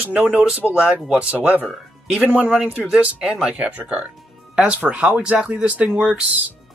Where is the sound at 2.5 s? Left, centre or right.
Centre.